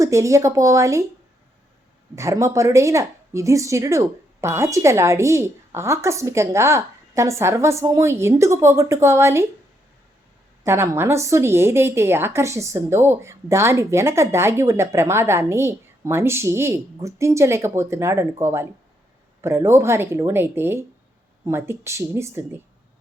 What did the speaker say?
తెలియకపోవాలి? ధర్మపరుడైన యుధిష్ఠిరుడు పాచికలాడి ఆకస్మికంగా తన సర్వస్వము ఎందుకు పోగొట్టుకోవాలి? తన మనస్సుని ఏదైతే ఆకర్షిస్తుందో దాని వెనక దాగి ఉన్న ప్రమాదాన్ని మనిషి గుర్తించలేకపోతున్నాడు అనుకోవాలి. ప్రలోభానికి లోనైతే మతి క్షీణిస్తుంది.